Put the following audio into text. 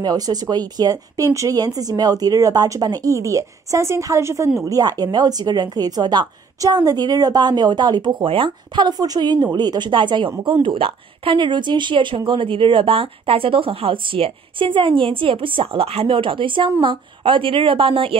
没有休息过一天，并直言自己没有迪丽热巴这般的毅力，相信她的这份努力啊，也没有几个人可以做到。这样的迪丽热巴没有道理不火呀，她的付出与努力都是大家有目共睹的。看着如今事业成功的迪丽热巴，大家都很好奇，现在年纪也不小了，还没有找对象吗？而迪丽热巴呢，也。